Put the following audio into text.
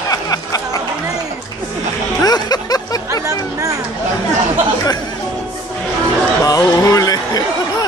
Sabi na eh. Alam na. Mahuhuli.